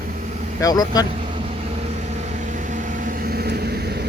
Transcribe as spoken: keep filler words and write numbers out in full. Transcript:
ไปเอารถก่อน.